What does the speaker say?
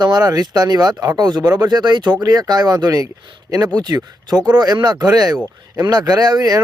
તમારા રિશ્તાની વાત હકાવું છું, બરોબર છે? તો એ છોકરીએ કાંઈ વાંધો નહીં, એને પૂછ્યું. છોકરો એમના ઘરે આવ્યો. એમના ઘરે આવીને.